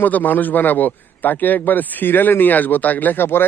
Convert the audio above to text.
মতো মানুষ বানাবো, তাকে একবারে সিরিয়ালে নিয়ে আসবো, তাকে লেখাপড়া।